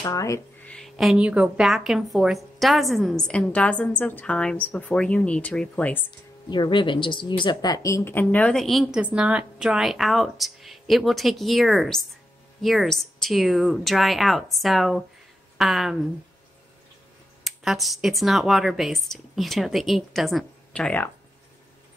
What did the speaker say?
side, and you go back and forth dozens and dozens of times before you need to replace your ribbon. Just use up that ink, and no, the ink does not dry out. It will take years, years to dry out. So it's not water-based. You know, the ink doesn't dry out.